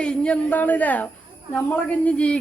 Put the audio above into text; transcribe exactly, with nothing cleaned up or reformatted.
ഇനി എന്താണല്ലേ നമ്മളൊക്കെ ഇനി ജീവി.